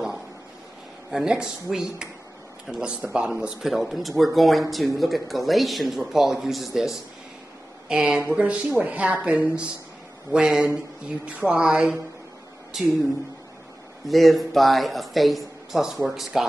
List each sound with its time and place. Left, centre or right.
1.1 s speech: centre
14.0 s speech: centre